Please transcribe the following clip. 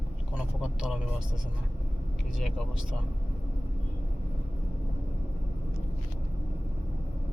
কোনো প্রকার তলবে বাঁচতেছে না, কি যে এক অবস্থা।